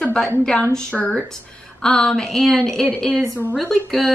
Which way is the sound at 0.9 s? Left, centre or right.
Left.